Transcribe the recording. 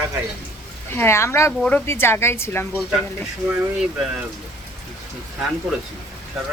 হ্যাঁ, আমরা ভোর অব্দি জাগাই ছিলাম বলতে গেলে। সময় আমি স্নান করেছি। সারা।